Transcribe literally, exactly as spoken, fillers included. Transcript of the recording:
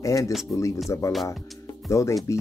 And disbelievers of Allah, though they be.